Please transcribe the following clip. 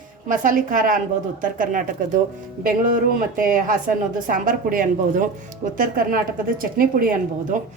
ಮಸಾಲೆ ಖಾರ ಅನ್ಬೋದು ಉತ್ತರ ಕರ್ನಾಟಕದ್ದು, ಬೆಂಗಳೂರು ಮತ್ತು ಹಾಸನದ್ದು ಸಾಂಬಾರು ಪುಡಿ ಅನ್ಬೋದು, ಉತ್ತರ ಕರ್ನಾಟಕದ ಚಟ್ನಿ ಪುಡಿ ಅನ್ಬೋದು.